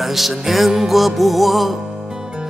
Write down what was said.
是年过不惑。